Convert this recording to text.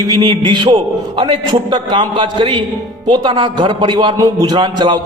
ટીવીની ડીશો અને છૂટક કામકાજ કરી પોતાના ઘર પરિવારનું ગુજરાન ચલાવતા.